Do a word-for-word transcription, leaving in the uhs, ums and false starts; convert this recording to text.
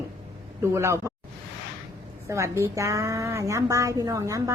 ดูเรา สวัสดีจ้าย้ำบายพี่น้องย้ำบาย